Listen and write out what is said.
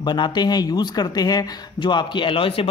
बनाते हैं, यूज करते हैं, जो आपकी एलॉय से।